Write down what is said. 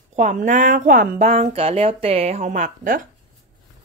ຄວາມໜາຄວາມບາງກໍແລ້ວແຕ່ເຮົາມັກເດີ.